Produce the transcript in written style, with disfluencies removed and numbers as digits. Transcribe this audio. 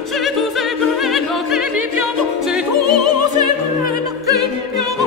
Se tu sei bella che mi piace, se tu sei bella che mi piace.